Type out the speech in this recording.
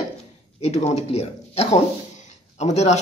এইটুকু আমাদের ক্লিয়ার। এখন আমাদের।